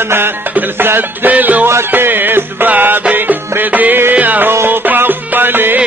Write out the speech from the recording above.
سد الوقت بابي بديه وطفلي.